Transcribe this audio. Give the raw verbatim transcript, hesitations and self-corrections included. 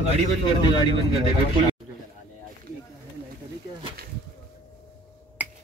गाड़ी बंद कर दे, गाड़ी बंद कर दे।